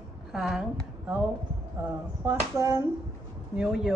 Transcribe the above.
糖，然后花生、牛油。